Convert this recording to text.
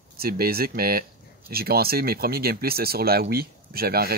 C'est basic, mais j'ai commencé mes premiers gameplays, c'était sur la Wii. J'avais